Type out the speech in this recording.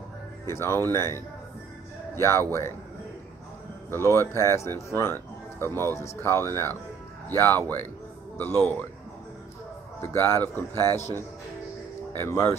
His own name, Yahweh. The Lord passed in front of Moses, calling out, Yahweh, the Lord, the God of compassion and mercy.